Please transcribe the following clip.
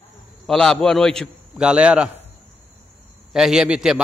Olá, boa noite, galera. RMT.